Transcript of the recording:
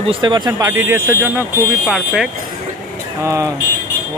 বুঝতে পারছেন পার্টি ড্রেসের জন্য খুবই পারফেক্ট।